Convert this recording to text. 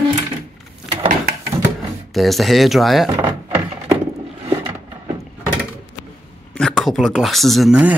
There's the hairdryer. A couple of glasses in there.